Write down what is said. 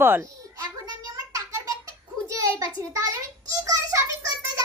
বল। এখন আমি আমার টাকার ব্যাগটা খুঁজে পাচ্ছি না, তাহলে আমি কি করে শপিং করতে যাব?